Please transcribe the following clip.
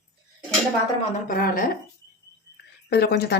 எந்த பாத்திரமாக இருந்தாலும் பரவாயில்ல. இதில் கொஞ்சம்.